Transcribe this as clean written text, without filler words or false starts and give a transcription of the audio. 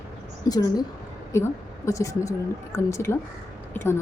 చూడండి, ఇక వచ్చేసింది చూడండి. ఇక్కడ నుంచి ఇట్లా ఇట్లా.